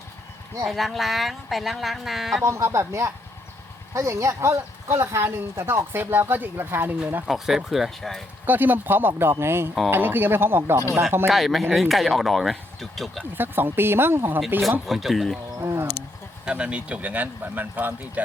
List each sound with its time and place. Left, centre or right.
0.6 s speech: centre
2.4 s speech: right
7.3 s speech: centre
8.4 s speech: right
11.3 s speech: centre
13.3 s speech: right
14.8 s speech: centre
15.6 s wild animals: right
16.5 s speech: centre